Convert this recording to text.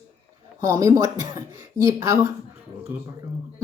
ห่อไม่หมด หยิบเอา Grotere pakken wel.